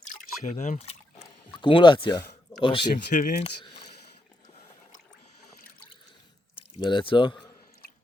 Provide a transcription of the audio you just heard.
7, Kumulacja. 8, 8, 9. Byle co?